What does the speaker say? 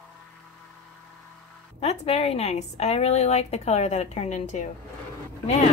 That's very nice. I really like the color that it turned into. Now,